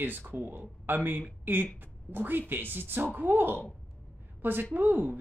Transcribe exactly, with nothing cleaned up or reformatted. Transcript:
Is cool. I mean, it, look at this, it's so cool. Plus it moves.